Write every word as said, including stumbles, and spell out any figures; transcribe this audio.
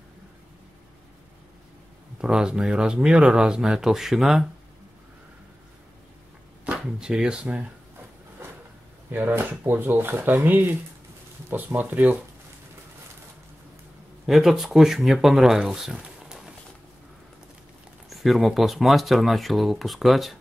Разные размеры, разная толщина. Интересные. Я раньше пользовался Тамией, посмотрел. Этот скотч мне понравился. Фирма Пластмастер начала выпускать.